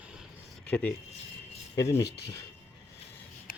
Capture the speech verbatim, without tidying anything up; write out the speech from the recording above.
খেতে হেবি মিষ্টি।